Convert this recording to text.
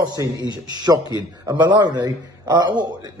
Crossing is shocking. And Maloney,